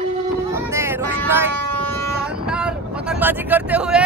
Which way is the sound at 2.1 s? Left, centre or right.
Centre.